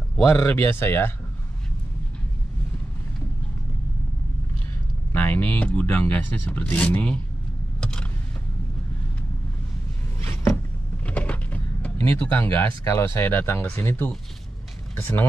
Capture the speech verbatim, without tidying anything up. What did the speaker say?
Luar biasa ya. Nah, ini gudang gasnya seperti ini. Ini tukang gas, kalau saya datang ke sini tuh kesenangan.